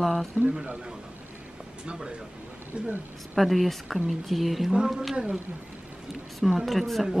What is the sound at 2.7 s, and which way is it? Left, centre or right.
Speech, right.